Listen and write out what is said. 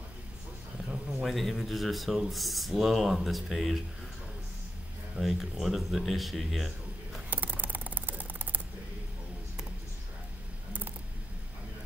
I don't know why the images are so slow on this page. Like, what is the issue here?